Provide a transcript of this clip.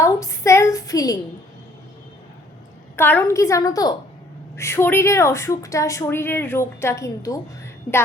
Self healing. কারণ কি জানো তো, শরীরের অসুখটা, শরীরের রোগটা কিন্তু।